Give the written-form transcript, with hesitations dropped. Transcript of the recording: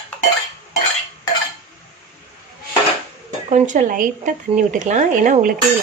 கொஞ்சம் லைட்டாக தண்ணி விட்டுக்கலாம். ஏன்னா உங்களுக்கு